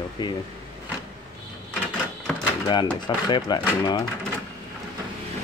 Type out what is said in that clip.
Khi thời gian để sắp xếp lại chúng nó.